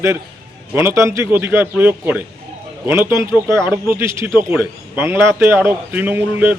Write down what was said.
গণতান্ত্রিক অধিকার প্রয়োগ করে গণতন্ত্রকে আরও প্রতিষ্ঠিত করে বাংলাতে আরও তৃণমূলের।